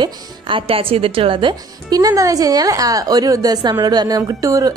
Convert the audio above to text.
Attach ചെയ്തിട്ടുള്ളത്. പിന്നെന്താണെന്ന് വെച്ച് കഴിഞ്ഞാൽ ഒരു ദിവസം നമ്മളോട് പറഞ്ഞു നമുക്ക് ടൂർ.